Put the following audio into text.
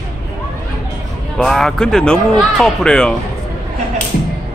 와, 근데 너무 파워풀해요.